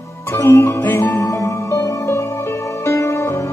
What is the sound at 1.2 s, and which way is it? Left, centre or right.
Music, left.